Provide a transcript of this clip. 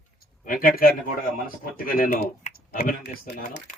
వెంకట్ గారిని కూడా మనస్ఫూర్తిగా నేను అభినందిస్తున్నాను.